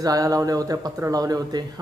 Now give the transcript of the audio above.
जाळ्या लावल्या होत्या, पत्र लावले होते.